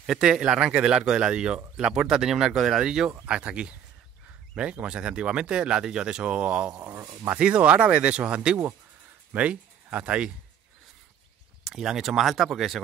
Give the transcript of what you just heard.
Este es el arranque del arco de ladrillo. La puerta tenía un arco de ladrillo hasta aquí. ¿Veis? Como se hacía antiguamente, ladrillos de esos macizos árabes, de esos antiguos. ¿Veis? Hasta ahí. Y la han hecho más alta porque se